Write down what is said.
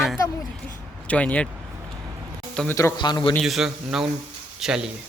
ચોઈ નહીં. તો મિત્રો, ખાવાનું બની જશે, 9:40.